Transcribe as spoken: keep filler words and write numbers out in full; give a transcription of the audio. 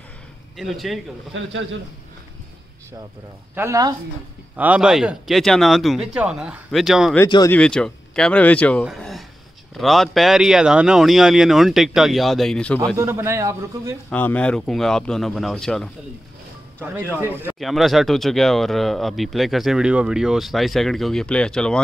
इन्हें चेंज करो। चलो चलो चलो। शाबरा। चल ना। हाँ भाई, क्या चाहना तू? विच आओ ना। विच आओ, विच आओ जी, विच आओ, कैमरे विच आओ। रात पै रही है, अजानां होने वाली ने, हुण टिकटॉक याद आई नहीं सुबह। हम दोनों बनाए, आप रुकोगे? हाँ, मैं रुकूंगा, आप दोनों बनाओ। चलो, कैमरा सेट हो चुका है और अभी प्ले करते हैं वीडियो। वीडियो सताईस सेकंड की होगी प्ले। चलो।